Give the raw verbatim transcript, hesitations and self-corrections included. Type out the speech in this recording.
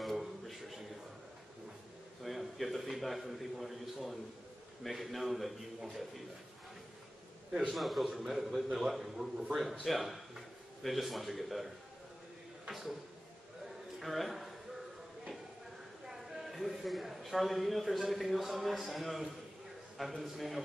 Restriction against that. So yeah, get the feedback from people that are useful and make it known that you want that feedback. Yeah, it's not because they're mad, they, they like me, we're, we're friends. Yeah, they just want you to get better. That's cool. All right. Anything, Charlie, do you know if there's anything else I missed? I know I've done this manual.